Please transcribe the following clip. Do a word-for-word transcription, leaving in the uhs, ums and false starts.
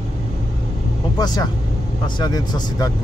Vamos passear. Passear dentro dessa cidade.